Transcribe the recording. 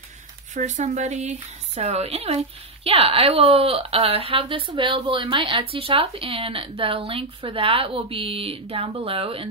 for somebody. So anyway, yeah, I will have this available in my Etsy shop, and the link for that will be down below in